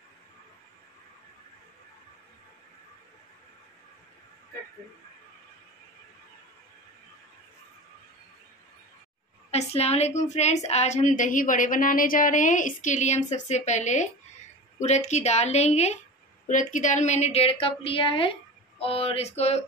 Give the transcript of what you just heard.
अस्सलाम वालेकुम फ्रेंड्स, आज हम दही बड़े बनाने जा रहे हैं। इसके लिए हम सबसे पहले उड़द की दाल लेंगे। उड़द की दाल मैंने 1.5 कप लिया है और इसको